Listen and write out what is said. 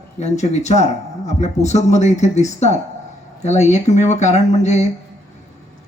यांचे विचार आपल्या पुसदमध्ये इथे दिसतात. त्याला एकमेव कारण म्हणजे.